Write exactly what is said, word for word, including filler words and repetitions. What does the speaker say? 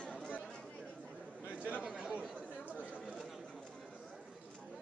Chelo, por favor.